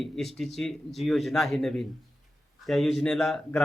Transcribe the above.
STची जी योजना आहे नवीन, त्या योजनेला.